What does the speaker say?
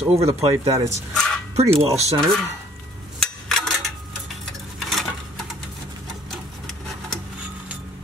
Over the pipe that it's pretty well centered.